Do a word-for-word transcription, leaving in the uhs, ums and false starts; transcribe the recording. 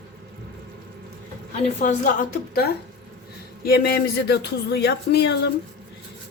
Hani fazla atıp da yemeğimizi de tuzlu yapmayalım.